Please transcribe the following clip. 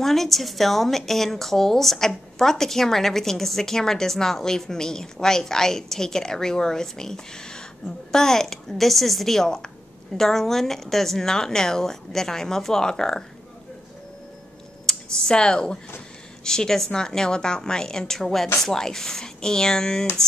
Wanted to film in Kohl's. I brought the camera and everything because the camera does not leave me. Like, I take it everywhere with me. But this is the deal. Darlynn does not know that I'm a vlogger. So she does not know about my interwebs life. And